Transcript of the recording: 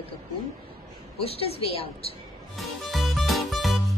The cocoon pushed his way out.